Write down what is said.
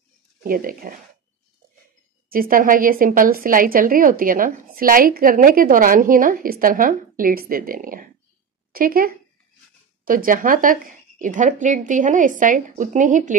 ये देखें, जिस तरह ये सिंपल सिलाई चल रही होती है ना, सिलाई करने के दौरान ही ना इस तरह प्लीट्स दे देनी है, ठीक है। तो जहां तक इधर प्लीट दी है ना इस साइड, उतनी ही प्लीट।